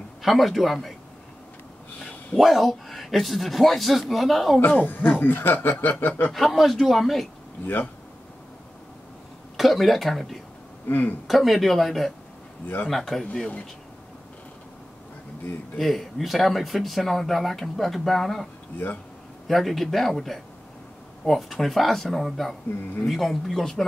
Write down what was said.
How much do I make? Well, it's the point system. No, no, no. How much do I make? Yeah. Cut me that kind of deal. Cut me a deal like that. Yeah. And I cut a deal with you. I can dig that. Yeah. If you say I make 50 cents on a dollar, I can buy it out. Yeah. Yeah, I can get down with that. Or 25 cents on a dollar. If you gonna spend